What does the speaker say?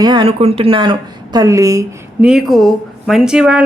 అనుకుంటున్నాను. తల్లి, నీకు మంచి వాళ్ళ.